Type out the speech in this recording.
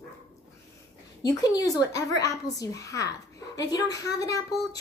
You can use whatever apples you have. And if you don't have an apple,